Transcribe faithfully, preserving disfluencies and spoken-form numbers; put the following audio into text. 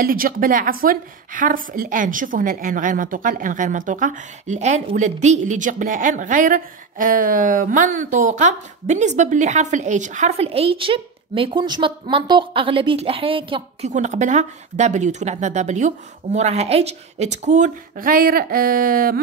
اللي تجي قبلها عفوا حرف ال N. شوفوا هنا ال N غير منطوقه، ال N غير منطوقه، ال N ولا ال D اللي تجي قبلها N غير آه منطوقه. بالنسبة باللي حرف ال H، حرف ال H ما يكونش منطوق أغلبية الأحيان كي يكون قبلها W، تكون عندنا W وموراها H تكون غير آه.